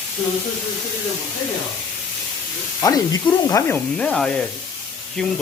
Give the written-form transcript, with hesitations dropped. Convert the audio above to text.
슬슬슬 이래 못 되면. 아니, 미끄러운 감이 없네, 아예. 지금도.